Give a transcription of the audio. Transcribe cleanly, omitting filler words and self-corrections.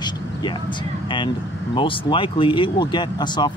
Yet. And most likely it will get a software.